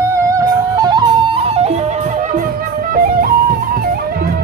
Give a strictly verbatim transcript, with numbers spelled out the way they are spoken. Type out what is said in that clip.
(no speech)